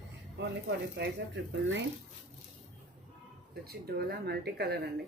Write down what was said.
Only for the price of 999. వచ్చి డోలా multi colour అండి.